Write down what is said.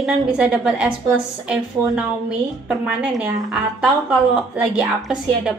Bisa dapat S plus Evo Naomi permanen ya, atau kalau lagi apes ya.